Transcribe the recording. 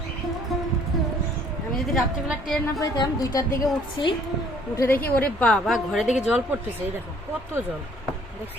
আমি যদি রাত্রিবেলা টের না পাইতাম, 2টার দিকে উঠছি, উঠে দেখি ওরে বাবা ঘরের দিকে জল পড়তেছে। এই দেখো কত জল, দেখছো?